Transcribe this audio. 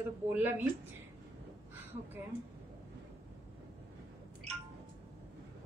তো বললামই। ওকে।